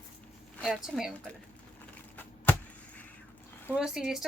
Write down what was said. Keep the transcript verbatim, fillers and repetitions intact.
এটা হচ্ছে maroon colour. পুরো সিরিজটা।